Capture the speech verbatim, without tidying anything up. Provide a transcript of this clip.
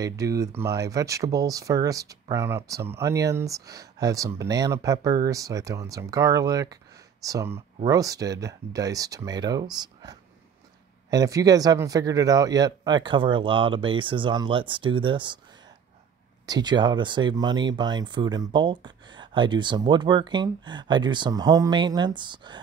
I do my vegetables first, brown up some onions. I have some banana peppers. I throw in some garlic, some roasted diced tomatoes. And if you guys haven't figured it out yet, I cover a lot of bases on Let's Do This. Teach you how to save money buying food in bulk. I do some woodworking. I do some home maintenance.